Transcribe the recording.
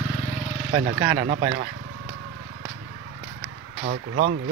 Pais nram kwj ha nram no pais no mas. Kuv hlob nkawd.